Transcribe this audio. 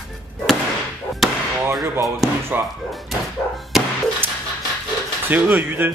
哦，肉包，我给你说，这鳄鱼的。